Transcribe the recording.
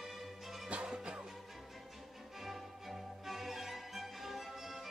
(no speech)